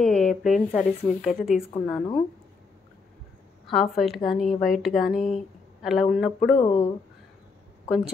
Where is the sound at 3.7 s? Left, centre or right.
Centre.